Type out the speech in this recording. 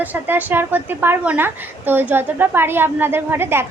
সাথে আর শেয়ার করতে পারবো না, তো যতটা পারি আপনাদের ঘরে দেখা।